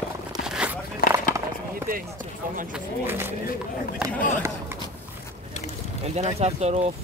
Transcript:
That's what he did. He took 400 from me yesterday. And then I topped that off.